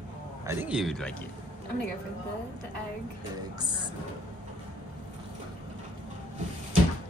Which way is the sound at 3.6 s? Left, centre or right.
Centre.